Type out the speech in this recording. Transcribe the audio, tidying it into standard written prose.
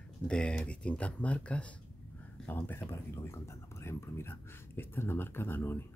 De distintas marcas. Vamos a empezar por aquí, lo voy contando. Por ejemplo, mira, esta es la marca Danone.